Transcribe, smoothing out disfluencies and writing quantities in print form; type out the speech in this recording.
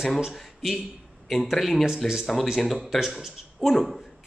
Hacemos y entre líneas les estamos diciendo tres cosas. Uno,